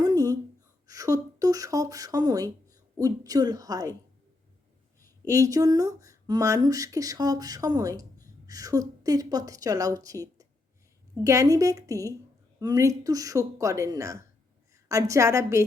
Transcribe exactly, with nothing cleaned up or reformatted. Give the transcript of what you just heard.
তেমনি সত্য সব সময় উজ্জ্বল হয়। এই জন্য মানুষকে সব সময় সত্যের পথে চলা উচিত। জ্ঞানী ব্যক্তি মৃত্যুর শোক করেন না, আর যারা।